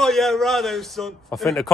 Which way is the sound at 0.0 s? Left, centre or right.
Centre.